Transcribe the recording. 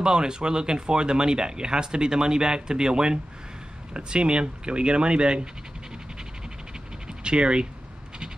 Bonus, we're looking for the money bag. It has to be the money bag to be a win. Let's see, man. Can we get a money bag? Cherry.